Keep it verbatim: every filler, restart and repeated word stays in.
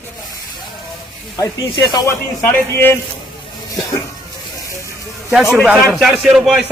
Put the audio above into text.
आणि तीनशे, सव्वा तीन, साडेतीन. चारशे रुपये. चार, चारशे रुपये.